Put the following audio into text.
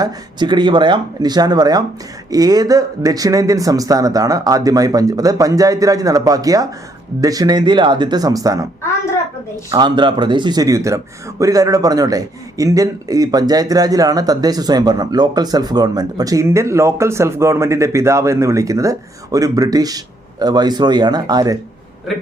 ചിക്കടിക്ക് പറയാം, നിഷാന് പറയാം. ഏത് ദക്ഷിണേന്ത്യൻ സംസ്ഥാനത്താണ് ആദ്യമായി അതായത് പഞ്ചായത്ത് രാജ് നടപ്പാക്കിയ ദക്ഷിണേന്ത്യയിലെ ആദ്യത്തെ സംസ്ഥാനം? ആന്ധ്രാപ്രദേശ്. ആന്ധ്രാപ്രദേശ് ശരി ഉത്തരം. ഒരു കാര്യം കൂടെ പറഞ്ഞോട്ടെ, ഇന്ത്യൻ ഈ പഞ്ചായത്ത് രാജിലാണ് തദ്ദേശ സ്വയംഭരണം, local self government. പക്ഷേ Indian local self ഗവൺമെന്റിന്റെ പിതാവ് എന്ന് വിളിക്കുന്നത് ഒരു ബ്രിട്ടീഷ് വൈസ്രോയിയാണ്. ആര്?